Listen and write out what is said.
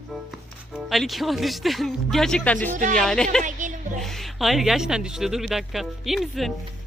Ali Kemal düştün. Gerçekten düştün yani. Kemal, gelin buraya. Hayır, gerçekten düştü. Dur bir dakika. İyi misin?